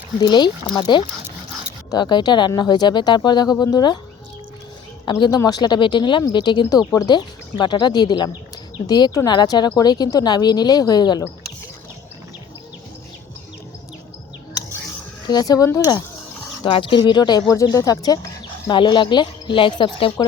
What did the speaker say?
দিলেই আমাদের তরকারিটা রান্না হয়ে যাবে। তারপর দেখো বন্ধুরা, আমি কিন্তু মশলাটা বেটে নিলাম, বেটে কিন্তু ওপর দিয়ে বাটাটা দিয়ে দিলাম, দিয়ে একটু নাড়াচাড়া করেই কিন্তু নামিয়ে নিলেই হয়ে গেল। ঠিক আছে বন্ধুরা, তো আজকের ভিডিওটা এ পর্যন্ত থাকছে। ভালো লাগলে লাইক সাবস্ক্রাইব করে।